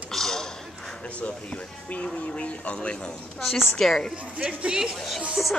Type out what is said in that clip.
This little piggy went wee wee wee all the way home. She's scary. She's